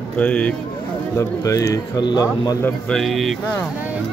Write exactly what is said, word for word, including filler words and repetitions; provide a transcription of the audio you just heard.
لبيك لبيك اللهم لبيك.